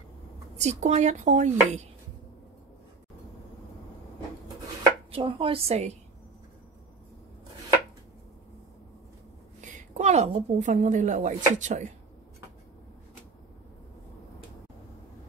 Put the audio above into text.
節瓜一開二，再開四。瓜瓤個部分我哋略為切除。